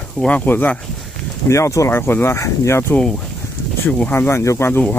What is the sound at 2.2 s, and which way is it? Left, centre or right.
Speech, left.